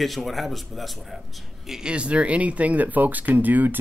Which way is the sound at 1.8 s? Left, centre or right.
Right.